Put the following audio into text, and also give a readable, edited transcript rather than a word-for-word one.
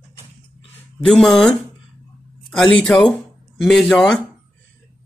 Duman, Alito, Mizar.